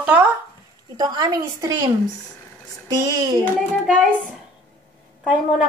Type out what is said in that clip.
Ito ang aming streams. Steam. See you later, guys. Kain muna.